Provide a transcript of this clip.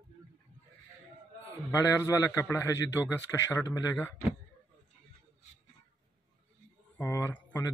बड़े अर्ज़ वाला कपड़ा है जी, 2 गज़ का शर्ट मिलेगा और पौने।